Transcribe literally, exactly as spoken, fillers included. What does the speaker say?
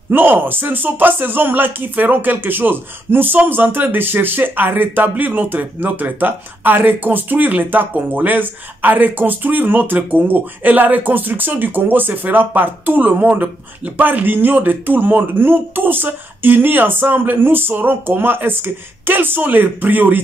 Non, ce ne sont pas ces hommes-là qui feront quelque chose. Nous sommes en train de chercher à rétablir notre, notre État, à reconstruire l'État congolais, à reconstruire notre Congo. Et la reconstruction du Congo se fera par tout le monde, par l'union de tout le monde. Nous tous unis ensemble, nous saurons comment est-ce que, quelles sont les priorités.